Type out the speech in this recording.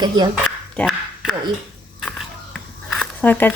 กระเทียม จ้ะ อย่างอีก ซอยกระ